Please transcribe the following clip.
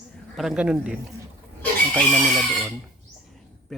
Parang ganun din ang kainan nila doon.